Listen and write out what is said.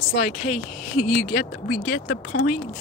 It's like, hey, we get the point.